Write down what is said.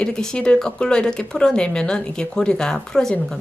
이렇게 실을 거꾸로 이렇게 풀어내면은 이게 고리가 풀어지는 겁니다.